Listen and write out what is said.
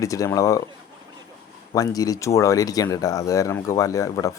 പിടിച്ചിട്ട് നമ്മളെ വഞ്ചിയിൽ ചൂടവല ഇരിക്കുന്നുണ്ട് കേട്ടോ. അത് കാരണം നമുക്ക് വല ഇവിടെ.